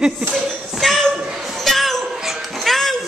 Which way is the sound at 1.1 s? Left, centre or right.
Centre.